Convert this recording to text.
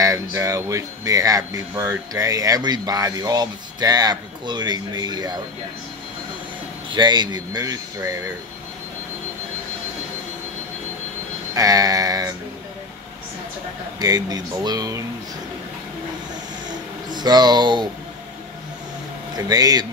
And wished me a happy birthday. Everybody, all the staff, including the Jay, the administrator, and gave me balloons. So today's